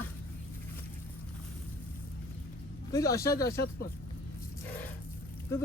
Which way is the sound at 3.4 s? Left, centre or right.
Left.